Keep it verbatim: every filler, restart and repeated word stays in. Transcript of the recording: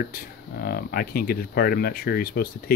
Um, I can't get it apart. I'm not sure you're supposed to take